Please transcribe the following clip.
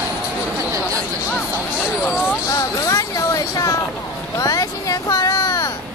爸爸，你等我一下哦。喂，新年快乐！